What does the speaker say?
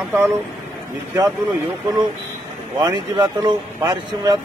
ప్రాంతాలు, విద్యార్థులు, యువకులు, వాణిజ్యవేత్తలు, పారిశ్రామికవేత్తలు.